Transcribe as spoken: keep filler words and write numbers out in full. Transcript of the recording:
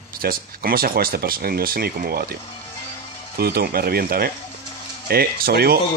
Hostias, ¿cómo se juega este personaje? No sé ni cómo va, tío. Tú, tú, tú, me revientan, ¿eh? Eh, sobrevivo.